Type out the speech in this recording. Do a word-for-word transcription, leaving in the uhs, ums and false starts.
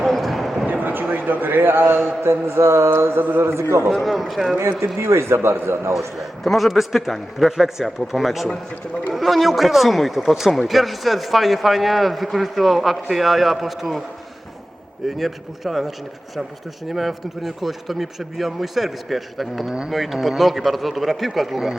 Ty wróciłeś do gry, a ten za, za dużo ryzykował. No, no, musiałem- Nie, ty biłeś za bardzo na ośle. To może bez pytań, refleksja po, po meczu. No nie ukrywam. Podsumuj to, podsumuj to. Pierwszy set fajnie, fajnie, wykorzystywał akcję, ja, ja po prostu y, nie przypuszczałem, znaczy nie przypuszczałem, po prostu jeszcze nie miałem w tym turnieju kogoś, kto mi przebija mój serwis pierwszy, tak? Pod, no i to pod nogi, bardzo dobra piłka długa.